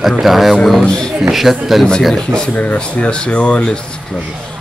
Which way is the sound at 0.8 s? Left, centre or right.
Left.